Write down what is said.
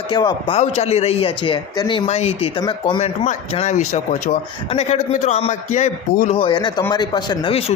કેવા ભાવ ચાલી રહ્યા છે તેની માહિતી તમે કોમેન્ટમાં જણાવી શકો છો. અને ખેડૂત મિત્રો, આમાં ક્યાંય ભૂલ હોય અને તમારી પાસે નવી